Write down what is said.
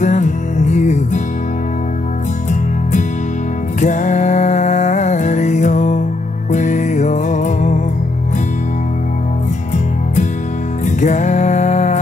You got your way on. God.